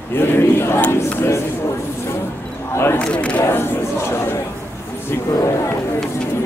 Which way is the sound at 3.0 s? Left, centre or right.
Left.